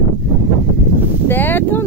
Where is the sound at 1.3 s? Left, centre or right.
Left.